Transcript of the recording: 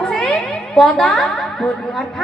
পদাবলী, অর্থাৎ।